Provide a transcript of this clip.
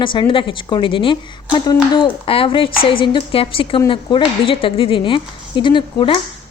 ಸಣ್ಣದಾಗಿ ಹೆಚ್ಕೊಂಡಿದ್ದೀನಿ. ಮತ್ತೊಂದು ಆ್ಯಾವ್ರೇಜ್ ಸೈಜಿಂದು ಕ್ಯಾಪ್ಸಿಕಮ್ನ ಕೂಡ ಬೀಜ ತೆಗೆದಿದ್ದೀನಿ. ಇದನ್ನು ಕೂಡ.